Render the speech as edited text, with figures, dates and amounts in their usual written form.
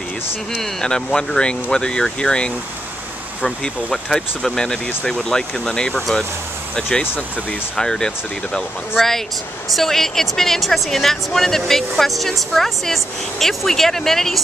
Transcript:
And I'm wondering whether you're hearing from people what types of amenities they would like in the neighborhood adjacent to these higher density developments. Right. So it's been interesting, and that's one of the big questions for us is if we get amenity